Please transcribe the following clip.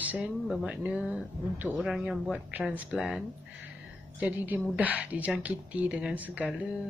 Bermakna untuk orang yang buat transplant, jadi dia mudah dijangkiti dengan segala.